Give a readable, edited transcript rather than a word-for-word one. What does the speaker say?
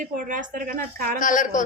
Powder వేస్తారు కానీ అది కారం కలర్.